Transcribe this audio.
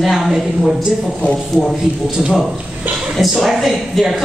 Now make it more difficult for people to vote. And so I think there are a